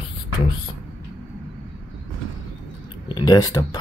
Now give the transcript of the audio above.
That's the